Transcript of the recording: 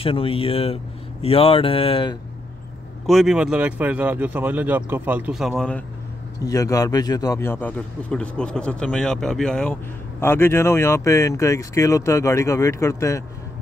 हुई है, यार्ड है, कोई भी मतलब XYZ आप जो समझ लें, जो आपका फालतू सामान है या गार्बेज है, तो आप यहाँ पे आकर उसको डिस्पोज कर सकते हैं। मैं यहाँ पे अभी आया हूँ। आगे जो है ना यहाँ पे इनका एक स्केल होता है, गाड़ी का वेट करते हैं।